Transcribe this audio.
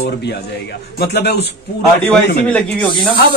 और भी आ जाएगा। मतलब है उस पूरा RDYC भी लगी हुई होगी ना? अब।